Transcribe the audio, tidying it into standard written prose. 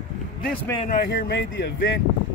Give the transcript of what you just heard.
This man right here made the event.